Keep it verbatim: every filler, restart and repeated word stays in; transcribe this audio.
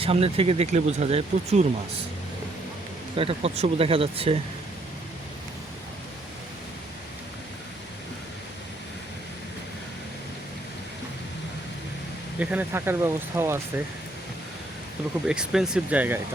সামনে থেকে দেখলে বোঝা যায় প্রচুর মাছ। একটা কচ্ছপ দেখা যাচ্ছে। এখানে থাকার ব্যবস্থাও আছে, তবে খুব এক্সপেন্সিভ জায়গা এটা।